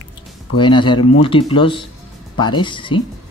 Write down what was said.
Pueden hacer múltiplos pares, ¿sí?